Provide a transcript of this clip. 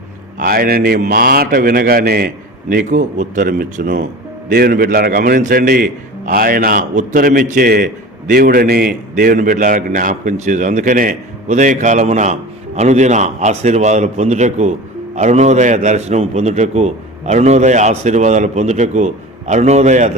ఆయన నీ మాట వినగానే నీకు ఉత్తరమిచ్చును. దేవుని బిడ్డలారా గమనించండి, ఆయన ఉత్తరమిచ్చే దేవుడని దేవుని బిడ్డలారా జ్ఞాపకం చేసు. అందుకనే ఉదయకాలమున అనుదిన ఆశీర్వాదాలు పొందుటకు, అరుణోదయ దర్శనం పొందుటకు, అరుణోదయ ఆశీర్వాదాలు పొందుటకు, అరుణోదయ.